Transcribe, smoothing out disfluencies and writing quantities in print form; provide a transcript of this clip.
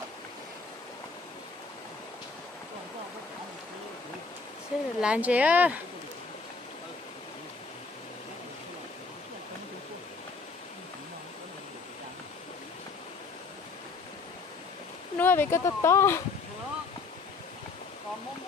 Saib lawv lav ntses. Nuav pem koj tob tob.